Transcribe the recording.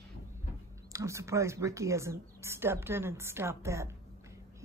I'm surprised Ricky hasn't stepped in and stopped that.